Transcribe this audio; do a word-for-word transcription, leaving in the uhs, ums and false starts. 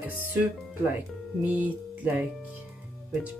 A soup, like meat, like vegetable.